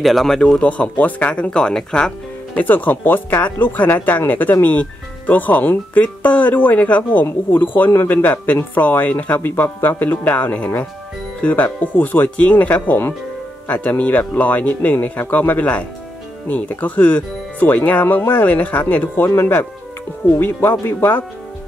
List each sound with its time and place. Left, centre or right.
0.0 s a man's voice: centre
0.4 s speech: left
2.5 s speech: left
9.4 s speech: left
19.2 s speech: left
20.3 s speech: left